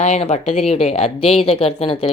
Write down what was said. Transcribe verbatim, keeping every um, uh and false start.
ഭട്ടതിരിയുടെ അദ്വൈത കീർത്തനത്തിൽ.